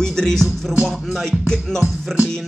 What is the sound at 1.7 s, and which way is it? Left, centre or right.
Speech, centre.